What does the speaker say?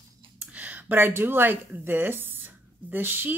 But I do like this sheet.